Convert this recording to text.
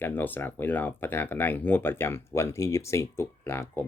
การออกสลากหวยลาวพัฒนากันได้งวดประจำวันที่ 24 ตุลาคม